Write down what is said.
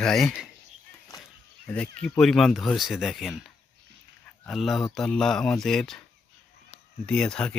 এটা কি পরিমাণ ধরছে দেখেন। আল্লাহ তাআলা আমাদের দিয়ে থাকে।